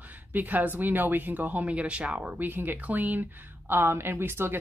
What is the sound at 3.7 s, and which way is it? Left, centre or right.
Speech, right.